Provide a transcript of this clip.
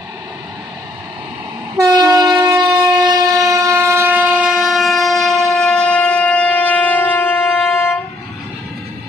(no speech)